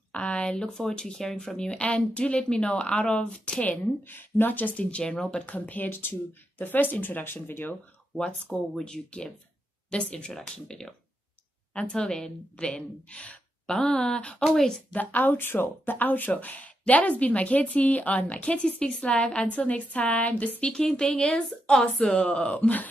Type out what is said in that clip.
I look forward to hearing from you, and do let me know out of 10, not just in general, but compared to the first introduction video, what score would you give this introduction video? Until then, bye. Oh wait, the outro. That has been Makhethi on Makhethi Speaks Live. Until next time, the speaking thing is awesome.